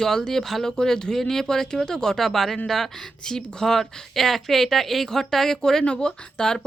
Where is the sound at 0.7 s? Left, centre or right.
Left.